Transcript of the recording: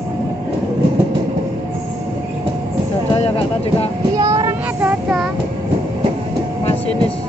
Dadah ya Kak tadi Kak. Iya, orangnya dadah. Masinis.